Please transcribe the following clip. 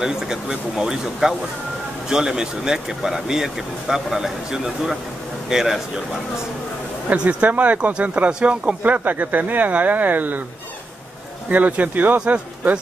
Entrevista que tuve con Mauricio Caguas, yo le mencioné que para mí el que me gustaba para la selección de Honduras era el señor Vargas. El sistema de concentración completa que tenían allá en el 82 es